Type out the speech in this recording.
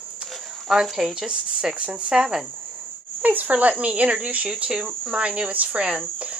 on pages 6 and 7. Thanks for letting me introduce you to my newest friend.